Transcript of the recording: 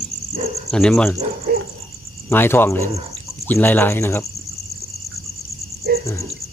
อันนี้มัน หงายท้องเลย กินหลายๆ นะครับ